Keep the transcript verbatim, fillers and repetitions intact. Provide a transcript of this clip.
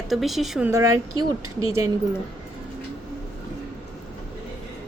এত বেশি সুন্দর আর কিউট ডিজাইনগুলো।